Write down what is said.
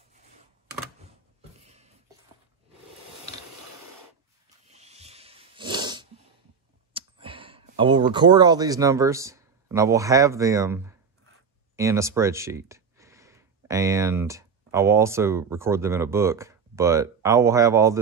I will record all these numbers and I will have them in a spreadsheet. And I will also record them in a book, but I will have all this.